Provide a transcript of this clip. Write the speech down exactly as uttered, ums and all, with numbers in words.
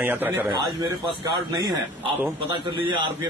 यात्रा कर रहे हैं। आज मेरे पास कार्ड नहीं है, आप तो? पता कर लीजिए आरपीएफ।